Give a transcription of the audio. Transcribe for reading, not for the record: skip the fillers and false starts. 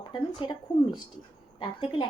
অ্যাপটামিল সেটা খুব মিষ্টি, তার থেকে।